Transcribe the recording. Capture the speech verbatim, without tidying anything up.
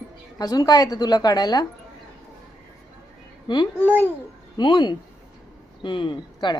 अजून काय येतं तुला काढायला? हम्म? मून. हम्म, काढा.